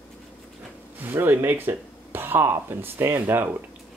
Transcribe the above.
It really makes it pop and stand out.